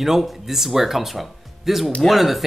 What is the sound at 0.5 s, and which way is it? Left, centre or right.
Speech, centre.